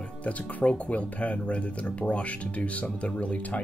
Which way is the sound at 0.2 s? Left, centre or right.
Left.